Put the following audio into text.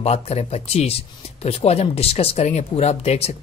बात करें 25, तो इसको आज हम डिस्कस करेंगे पूरा। आप देख सकते।